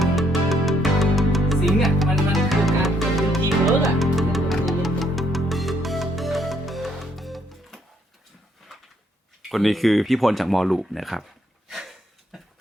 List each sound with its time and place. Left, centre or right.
0.0 s music: centre
9.5 s speech: centre
11.7 s a sound: centre